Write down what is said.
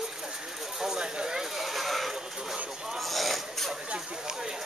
后来呢，